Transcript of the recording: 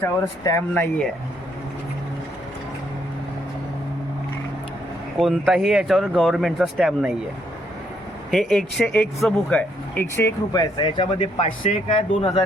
याच्यावर स्टॅम्प नाही आहे कोणताही, याच्यावर गव्हर्नमेंटचा स्टॅम्प नाही आहे. हे 101चं बुक आहे, 101 रुपयाचं आहे. याच्यामध्ये 501 आहे, 2000.